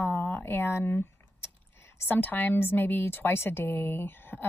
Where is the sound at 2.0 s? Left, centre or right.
Left.